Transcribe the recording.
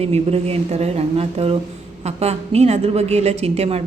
ನಿಮ್ಮಿಬ್ಬರಿಗೆ ಅಂತಾರೆ ರಂಗನಾಥ್ ಅವರು. ಅಪ್ಪ, ನೀನು ಅದ್ರ ಬಗ್ಗೆ ಎಲ್ಲ ಚಿಂತೆ ಮಾಡಬೇಡ.